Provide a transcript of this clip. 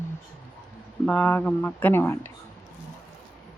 బాగా మగ్గనివ్వండి.